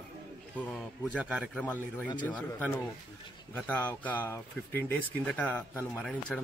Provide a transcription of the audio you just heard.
పూజా కార్యక్రమాలు నిర్వహించేవారు. తను గత ఒక 15 డేస్ కిందట తను మరణించడం.